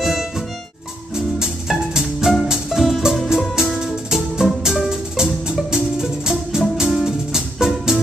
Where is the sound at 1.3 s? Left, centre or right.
Centre.